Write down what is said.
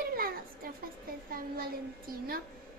Per la nostra festa di San Valentino.